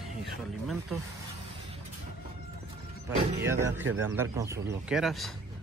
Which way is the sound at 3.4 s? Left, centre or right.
Centre.